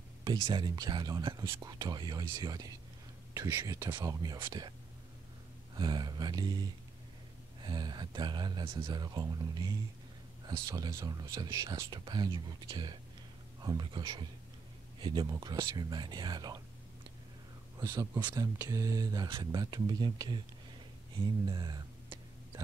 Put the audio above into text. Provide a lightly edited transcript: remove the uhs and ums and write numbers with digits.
بگذریم که الان هنوز کوتاهی های زیادی توش اتفاق میافته، ولی حداقل از نظر قانونی از سال 1965 بود که آمریکا شد یه دموکراسی به معنی الان. حساب گفتم که در خدمتتون بگم که این.